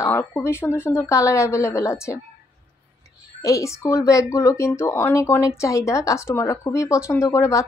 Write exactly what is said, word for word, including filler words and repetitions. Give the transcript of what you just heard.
আর খুবই সুন্দর সুন্দর কালার অ্যাভেলেবেল আছে। এই স্কুল ব্যাগগুলো কিন্তু অনেক অনেক চাহিদা, কাস্টমাররা খুবই পছন্দ করে।